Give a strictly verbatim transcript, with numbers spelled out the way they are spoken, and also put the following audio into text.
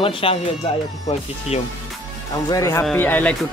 Wan sang ba ya people chi sium. I'm very happy. I like to.